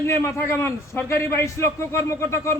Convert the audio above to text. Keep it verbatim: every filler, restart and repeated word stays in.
নিয়ে মাথা ঘামান। সরকারি বাইশ লক্ষ কর্মকর্তা কর্ম।